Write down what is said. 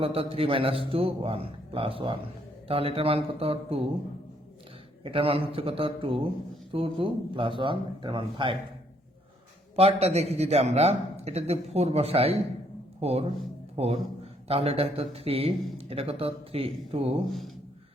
কত? Three minus two, one, plus one। তাহলে এটার মান কত? টু। এটার মান হচ্ছে কত? Two, two, two plus one, এটার মান ফাইভ। পরেরটা দেখি, যদি আমরা এটাতে ফোর বসাই, ফোর ফোর, তাহলে এটা হতো থ্রি, এটা কত? Three, two.